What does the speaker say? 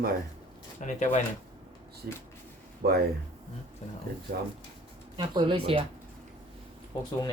ใบ อันนี้จะไว้เนี่ย 10ใบ อืม เต็งสาม อ่ะเปิดเลยเสีย หกสูงเนี่ย